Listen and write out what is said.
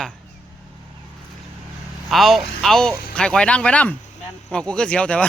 เอาให้ข่อยนั่งไปนำ แม่น ว่ากูคือเสียวแต่ว่า